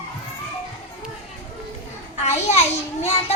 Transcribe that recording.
आई, आई, मी आता.